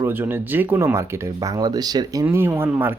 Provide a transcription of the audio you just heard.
প্রয়োজনে যে কোনো মার্কেটের, বাংলাদেশের এনি ওয়ান market.